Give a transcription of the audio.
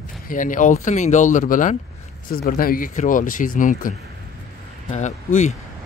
Ya'ni 6000 dollar bilan siz birdan uyga kirib olishingiz mumkin. Uy.